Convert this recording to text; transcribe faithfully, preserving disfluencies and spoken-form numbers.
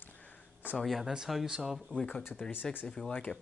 So yeah, that's how you solve LeetCode two thirty-six. If you like it,